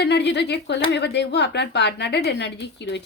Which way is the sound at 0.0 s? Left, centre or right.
Left.